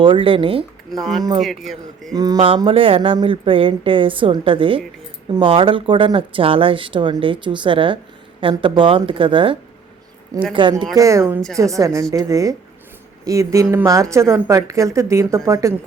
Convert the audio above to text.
గోల్డెని మామూలు enamel paint వేసి ఉంటుంది. ఈ మోడల్ కూడా నాకు చాలా ఇష్టం అండి. చూసారా ఎంత బాగుంది కదా. ఇంకా అందుకే ఉంచేసానండి ఇది. దీన్ని మార్చేదాన్ని పట్టుకెళ్తే దీంతో పాటు.